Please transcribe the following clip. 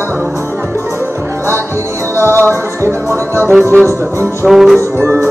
Like any love, giving one another just a few choice words.